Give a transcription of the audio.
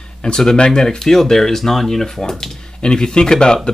And so the magnetic field there is non-uniform. And if you think about the